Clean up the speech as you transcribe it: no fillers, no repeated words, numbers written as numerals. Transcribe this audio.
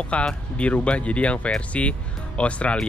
Lokal dirubah jadi yang versi Australia.